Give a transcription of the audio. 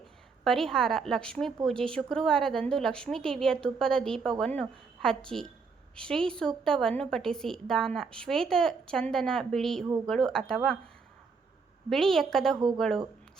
ಪರಿಹಾರ: ಲಕ್ಷ್ಮೀ ಪೂಜೆ. ಶುಕ್ರವಾರದಂದು ಲಕ್ಷ್ಮೀದೇವಿಯ ತುಪ್ಪದ ದೀಪವನ್ನು ಹಚ್ಚಿ ಶ್ರೀ ಸೂಕ್ತವನ್ನು ಪಠಿಸಿ. ದಾನ: ಶ್ವೇತ ಚಂದನ, ಬಿಳಿ ಹೂಗಳು ಅಥವಾ ಬಿಳಿ ಎಕ್ಕದ ಹೂಗಳು.